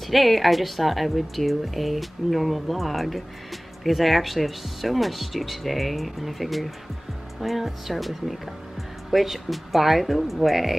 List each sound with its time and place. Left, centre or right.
0.0 s a woman's voice: centre